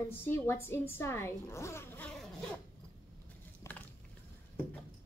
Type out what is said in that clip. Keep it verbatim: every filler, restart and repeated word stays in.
And see what's inside.